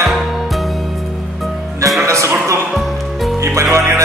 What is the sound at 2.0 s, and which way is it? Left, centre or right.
Music, right.